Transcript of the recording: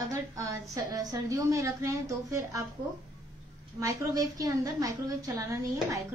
अगर सर्दियों में रख रहे हैं तो फिर आपको माइक्रोवेव के अंदर, माइक्रोवेव चलाना नहीं है,